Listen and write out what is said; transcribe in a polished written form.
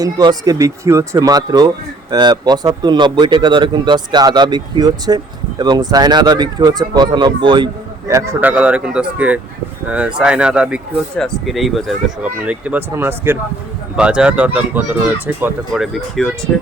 কিন্তু আজকে বিক্রি হচ্ছে মাত্র 75-90 টাকা দরে কিন্তু আজকে আদা বিক্রি হচ্ছে এবং চায়না আদা বিক্রি হচ্ছে 95-100 টাকা দরে কিন্তু আজকে চায়না আদা বিক্রি হচ্ছে আজকের এই বাজারে। দর্শক, আপনারা দেখতে পাচ্ছেন আমরা আজকের বাজার দরদাম কত রয়েছে, কত করে বিক্রি হচ্ছে।